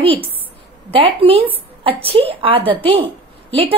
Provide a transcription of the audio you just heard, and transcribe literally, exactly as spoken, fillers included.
Habits, that means अच्छी आदतें। Let